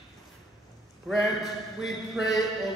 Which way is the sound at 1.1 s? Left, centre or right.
Centre.